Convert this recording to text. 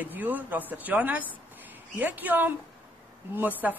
ویدیو راسخ جان است، یکی هم مصطفی.